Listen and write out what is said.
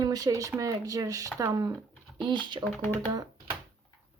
Musieliśmy gdzieś tam iść, o kurde.